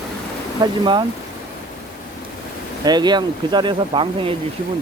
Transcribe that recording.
하지만 그냥 그 자리에서 방생해 주시면.